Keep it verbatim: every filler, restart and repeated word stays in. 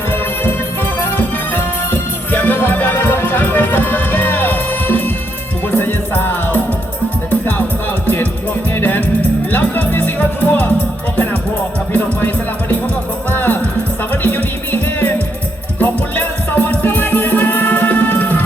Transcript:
เสียงกระพาดาราลงช้างเป็นสองแก้ว อุบลสยสาว เก้าเก้าเจ็ดร่วมแง่แดนลำดับที่สิงห์ทัวร์โอกาสพ่อกับพี่น้องไปสลับวันนี้เขาก็ขอบมาสวัสดีอยู่ดีมีเฮง ขอบคุณและสวัสดีครับ